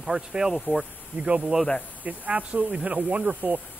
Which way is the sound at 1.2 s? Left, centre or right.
Right.